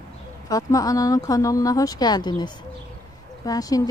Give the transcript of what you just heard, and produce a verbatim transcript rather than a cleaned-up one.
Fatma Ana'nın kanalına hoş geldiniz. Ben şimdi